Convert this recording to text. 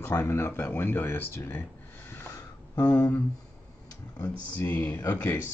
Climbing out that window yesterday. Let's see. Okay,